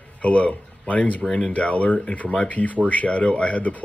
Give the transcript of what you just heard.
Hello, my name is Brandon Dowler, and for my P4 shadow, I had the